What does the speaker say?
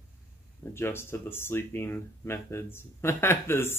Adjust to the sleeping methods. The